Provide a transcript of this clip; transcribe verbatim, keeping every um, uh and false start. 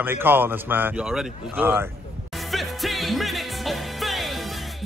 They calling us, man. You already? Let's do it. All right. fifteen minutes of fame.